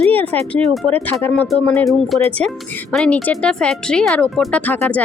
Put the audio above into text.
আর ফ্যাক্টরির উপরে থাকার মতো মানে রুম করেছে, মানে নিচেরটা ফ্যাক্টরি আর ওপরটা থাকার জায়গা।